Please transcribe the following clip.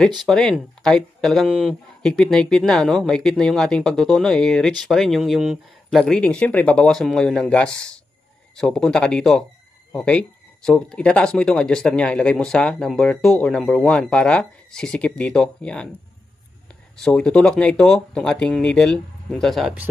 Reach pa rin. Kahit talagang higpit na higpit na, no? Mahigpit na yung ating pagtutono, eh, reach pa rin yung plug reading. Siyempre, babawasan mo ngayon ng gas. So, pupunta ka dito. Okay? So, itataas mo itong adjuster niya. Ilagay mo sa number 2 or number 1 para sisikip dito. Yan. So, itutulak niya ito, itong ating needle, dun sa piston.